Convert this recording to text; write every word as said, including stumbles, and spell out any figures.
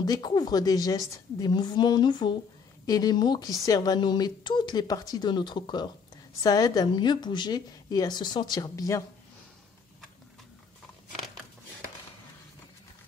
On découvre des gestes, des mouvements nouveaux et les mots qui servent à nommer toutes les parties de notre corps. Ça aide à mieux bouger et à se sentir bien.